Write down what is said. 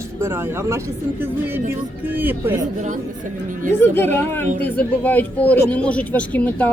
Збирає, а вона ще синтезує білки. Дезодоранти з алюмінієм. Дезодоранти забивають пори, не можуть важкі метали.